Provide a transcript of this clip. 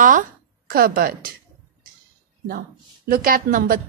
A cupboard. Now look at number